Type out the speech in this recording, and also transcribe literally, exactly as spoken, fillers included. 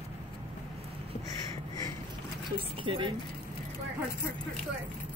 Just kidding. Twerk. Twerk, twerk, twerk, twerk.